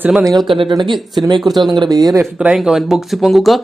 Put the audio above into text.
Cinema നിങ്ങൾ കണ്ടിട്ടുണ്ടെങ്കിൽ സിനിമയെക്കുറിച്ചുള്ള നിങ്ങളുടെ വലിയ അഭിപ്രായം കമന്റ് ബോക്സിൽ പങ്കുക.